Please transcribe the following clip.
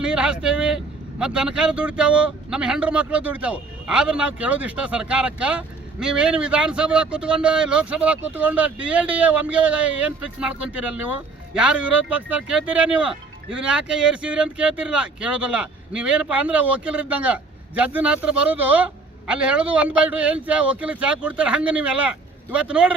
ನೀರು ಹಾಸ್ತೇವಿ ಮತ್ತು ದನಕಾರ ದುಡಿತೇವು, ನಮ್ಮ ಹೆಂಡ್ರು ಮಕ್ಕಳು ದುಡಿತೇವು. ಆದ್ರೆ ನಾವು ಕೇಳೋದಿಷ್ಟ ಸರ್ಕಾರಕ್ಕೆ, ನೀವೇನು ವಿಧಾನಸಭೆದಾಗ ಕೂತ್ಕೊಂಡು, ಲೋಕಸಭೆದಾಗ ಕೂತ್ಕೊಂಡು DA ಒಮ್ಗೆ ಏನು ಫಿಕ್ಸ್ ಮಾಡ್ಕೊಂತೀರಲ್ಲ ನೀವು? ಯಾರು ವಿರೋಧ ಪಕ್ಷದವ್ರು ಕೇಳ್ತೀರಾ ನೀವು? ಇದನ್ನ ಯಾಕೆ ಏರಿಸಿದ್ರಿ ಅಂತ ಕೇಳ್ತಿರಲ್ಲ, ಕೇಳೋದಿಲ್ಲ. ನೀವೇನಪ್ಪ ಅಂದ್ರೆ ವಕೀಲರಿದ್ದಂಗೆ ಜಡ್ಜನ ಹತ್ರ ಬರೋದು, ಅಲ್ಲಿ ಹೇಳೋದು ಒಂದು ಬೈಟು ಏನು ಚಾ ವಕೀಲ ಚಾ ಕೊಡ್ತಾರೆ ಹಂಗೆ ನೀವೆಲ್ಲ ಇವತ್ತು ನೋಡ್ರಿ.